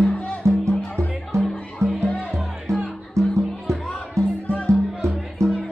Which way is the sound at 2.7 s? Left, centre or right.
Right.